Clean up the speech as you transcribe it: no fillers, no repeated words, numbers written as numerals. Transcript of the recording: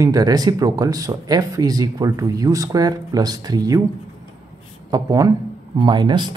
The reciprocal, so f is equal to u square plus 3u upon minus.